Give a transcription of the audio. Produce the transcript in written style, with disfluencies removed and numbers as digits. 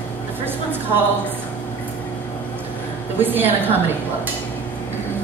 The first one's called Louisiana Comedy Club.